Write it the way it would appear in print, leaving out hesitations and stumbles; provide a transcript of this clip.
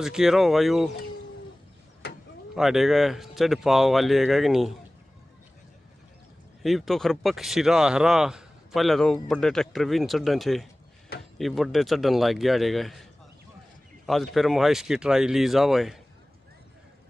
के रहोगा यू आड़े का चढ़ पाओगा लेगा कि नहीं। ये तो खर पक्षी राह हरा, पहले तो बड़े ट्रैक्टर भी नहीं चढ़न थे, ये बड़े चढ़न लग गया आड़े गए। आज फिर महा इसकी ट्राई ली जावे।